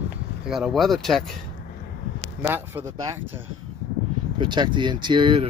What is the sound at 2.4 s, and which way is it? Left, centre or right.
Speech, centre.